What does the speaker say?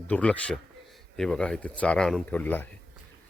दुर्लक्ष. हे बघा, इथे चारा आणून ठेवलेला आहे.